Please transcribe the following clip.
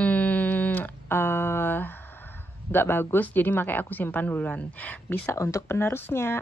nggak bagus, jadi makanya aku simpan duluan. Bisa untuk penerusnya.